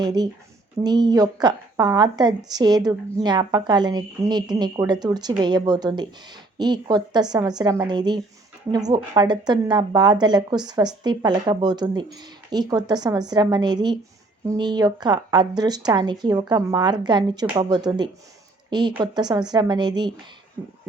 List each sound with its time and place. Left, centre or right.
0.0 s a woman's voice: centre